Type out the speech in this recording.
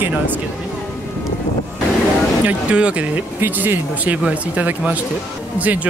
なんですけどね。はい、というわけでピーチゼリーのシェイブアイスいただきまして、全